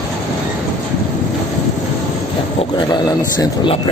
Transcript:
Daqui a pouco nós vai lá no centro, lá pra